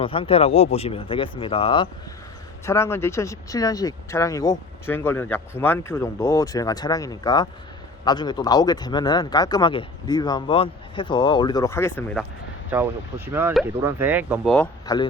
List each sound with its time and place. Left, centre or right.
0.0 s speech: left
2.6 s speech: centre
12.7 s speech: centre